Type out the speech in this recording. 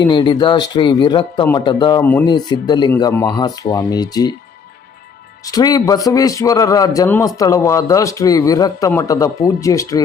ನೀಡಿದ ಶ್ರೀ ವಿರಕ್ತ ಮಠದ ಮುನಿ ಸಿದ್ಧಲಿಂಗ ಮಹಾಸ್ವಾಮೀಜಿ. ಶ್ರೀ ಬಸವೇಶ್ವರರ ಜನ್ಮಸ್ಥಳವಾದ ಶ್ರೀ ವಿರಕ್ತ ಮಠದ ಪೂಜ್ಯ ಶ್ರೀ.